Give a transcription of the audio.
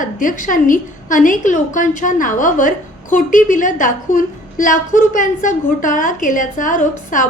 अध्यक्षांनी अनेक लोकांच्या नावावर खोटी बिलं दाखवून लाखो रुपयांचा घोटाळा केल्याचा आरोप.